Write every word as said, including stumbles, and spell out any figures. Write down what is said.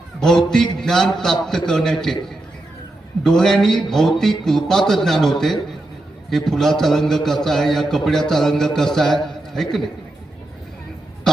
भौतिक ज्ञान प्राप्त करण्याचे. डोळ्यांनी भौतिक रूपाचं ज्ञान होते. हे फुलाचा रंग कसा आहे, या कपड्याचा रंग कसा आहे, आहे की नाही?